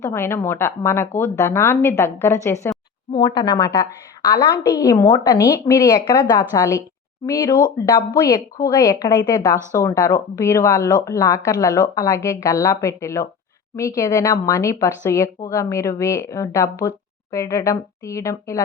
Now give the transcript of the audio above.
అద్భుతమైన మూట, మనకు ధనాన్ని దగ్గర చేసే మూట అన్నమాట. అలాంటి ఈ మూటని మీరు ఎక్కడ దాచాలి? మీరు డబ్బు ఎక్కువగా ఎక్కడైతే దాస్తూ ఉంటారో బీరువాల్లో, లాకర్లలో, అలాగే గల్లా పెట్టెలో, మీకు ఏదైనా మనీ పర్సు ఎక్కువగా మీరు డబ్బు పెట్టడం, తీయడం ఇలా.